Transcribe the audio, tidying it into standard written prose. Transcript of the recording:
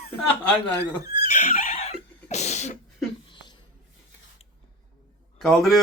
Aynen. Kaldırıyorum.